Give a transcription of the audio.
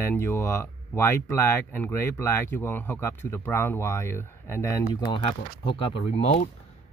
Then your white black and gray black, you're gonna hook up to the brown wire, and then you're gonna have to hook up a remote.